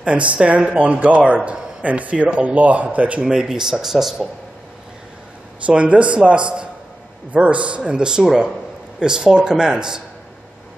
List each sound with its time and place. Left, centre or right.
0.0 s a man's voice: right
3.3 s speech: centre
5.7 s a man's voice: right